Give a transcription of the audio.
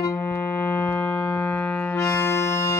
(no speech)